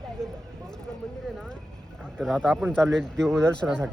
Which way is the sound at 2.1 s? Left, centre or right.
Centre.